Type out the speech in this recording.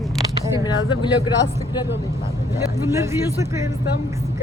Şimdi biraz da vlogger Aslı Kral olayım ben de biraz. Bunları Reels'a koyarız, tamam mı kızım?